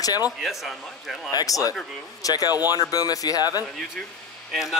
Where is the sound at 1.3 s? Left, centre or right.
Left.